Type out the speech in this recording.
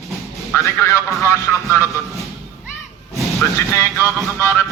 അനുഗ്രഹ പ്രഭാഷണം നടത്തുന്നു. ശ്രീ ചിന്നയം ഗോപകുമാർ.